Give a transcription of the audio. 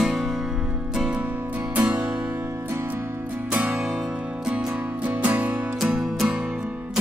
(no speech)